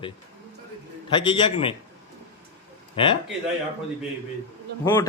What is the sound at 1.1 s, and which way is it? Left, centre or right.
Speech, centre.